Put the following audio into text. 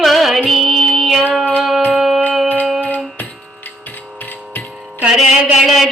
ಕರಗಳ.